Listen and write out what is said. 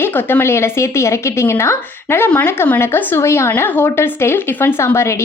கொத்தமல்லி இலை சேர்த்து இறக்கிட்டிங்கன்னா நல்லா மணக்க மணக்க சுவையான hotel style tiffin sambar ready.